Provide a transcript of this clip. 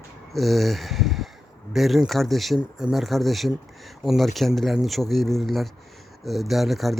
Berrin kardeşim, Ömer kardeşim, onlar kendilerini çok iyi bilirler. Değerli kardeşim.